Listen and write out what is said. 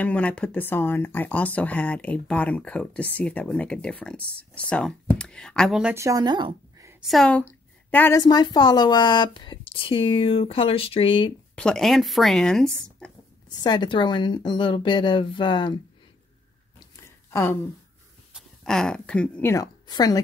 And when I put this on, I also had a bottom coat to see if that would make a difference. So I will let y'all know. So that is my follow-up to Color Street and Friends. Decided to throw in a little bit of, you know, friendly.